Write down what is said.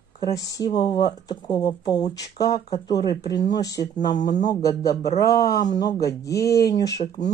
Красивого такого паучка, который приносит нам много добра, много денежек,